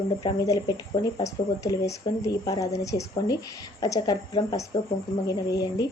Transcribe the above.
ప్రమిదలు పెట్టుకొని పసుపు బొత్తులు వేసుకొని దీపారాధన చేసుకోండి. పచ్చకర్పూరం, పసుపు, కుంకుమ గిన్నె వేయండి.